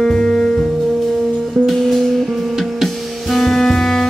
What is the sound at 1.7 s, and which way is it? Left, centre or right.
Music, centre.